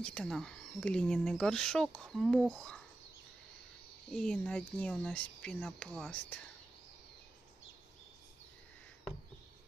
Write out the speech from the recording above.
Вот она, глиняный горшок, мох. И на дне у нас пенопласт.